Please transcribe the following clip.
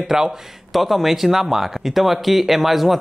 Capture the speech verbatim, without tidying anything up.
Ventral totalmente na maca. Então aqui é mais uma.